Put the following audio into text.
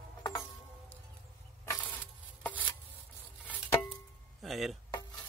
Já era.